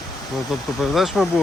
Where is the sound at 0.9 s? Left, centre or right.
Centre.